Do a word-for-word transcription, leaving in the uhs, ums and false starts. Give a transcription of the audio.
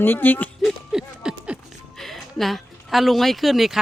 ยิกยิก นะ ถ้าลุงให้ขึ้นนี่